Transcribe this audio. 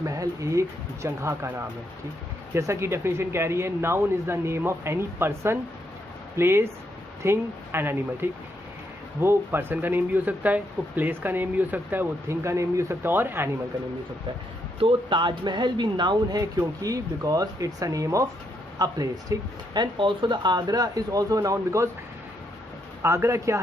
महल एक जगह का नाम है, ठीक। जैसा कि डेफिनेशन कह रही है, noun is the name of any person, place, thing and animal, ठीक। वो पर्सन का नेम भी हो सकता है, वो प्लेस का नेम भी हो सकता है, वो थिंग का नेम भी हो सकता है और एनिमल का नेम भी हो सकता है। तो ताजमहल भी नाउन है क्योंकि because it's a name of a place, ठीक। And also the Agra is also a noun because Agra क्या